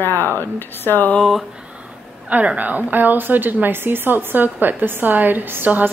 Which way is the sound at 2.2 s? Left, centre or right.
Right.